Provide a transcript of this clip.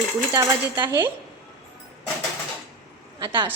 कुरकुरीत आवाज येत आहे. आता.